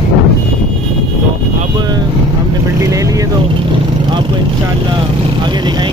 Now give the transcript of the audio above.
तो अब हमने पलटी ले ली है, तो आपको इंशाअल्लाह आगे दिखाएंगे।